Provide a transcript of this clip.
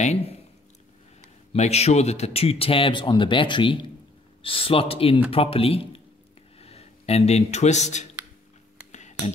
Make sure that the two tabs on the battery slot in properly, and then twist and